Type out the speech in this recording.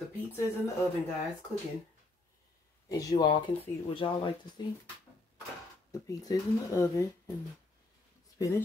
The pizza is in the oven, guys, cooking. As you all can see. Would y'all like to see? The pizza is in the oven and the spinach.